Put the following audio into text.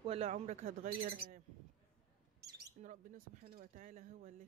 ولا عمرك هتغير. ان ربنا سبحانه وتعالى هو اللي.